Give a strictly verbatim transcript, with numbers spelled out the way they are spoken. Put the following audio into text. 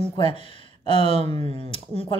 Um, un qualcosa.